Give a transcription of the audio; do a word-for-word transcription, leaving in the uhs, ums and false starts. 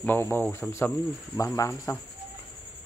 Bầu bầu sấm sấm bám bám xong.